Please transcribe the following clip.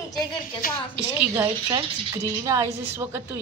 नीचे गिर के सांस। इसकी guys friends green eyes इस वक्त।